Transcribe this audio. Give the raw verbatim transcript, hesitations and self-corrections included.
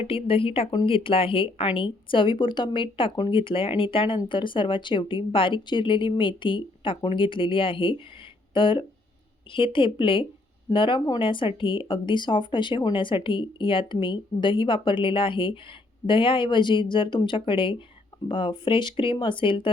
दही टाकून घेतलं आहे आणि चवीपुरतं मीठ टाकून घेतलं आहे आणि त्यानंतर सर्वात शेवटी बारीक चिरलेली मेथी टाकून घेतलेली आहे. तर हे थेपले नरम होण्यासाठी, अगदी सॉफ्ट असे होण्यासाठी यात मी दही वापरलेलं आहे. दह्याऐवजी जर तुमच्याकडे फ्रेश क्रीम असेल तर.